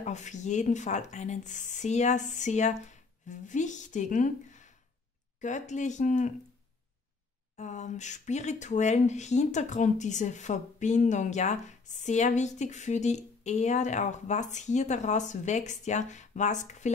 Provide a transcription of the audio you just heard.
Auf jeden Fall einen sehr, sehr wichtigen, göttlichen, spirituellen Hintergrund, diese Verbindung, ja, sehr wichtig für die Erde auch, was hier daraus wächst, ja, was vielleicht